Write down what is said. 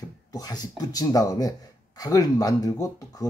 또 다시 붙인 다음에 각을 만들고 또 그걸.